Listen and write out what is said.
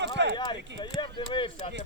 Ярик, стаєв, дивився, а.